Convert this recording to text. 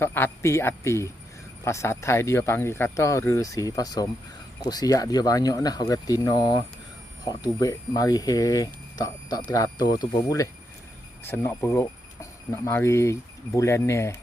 Ati-ati. ภาษาไทย dio panggil kato ฤาษีผสม. Khasiak dio banyok nah, ore tino hok tubek mari haid tok teratur tu pun buleh. Senok peruk nok mari bule ne.